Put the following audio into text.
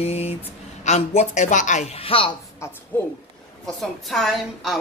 And whatever I have at home. For some time, I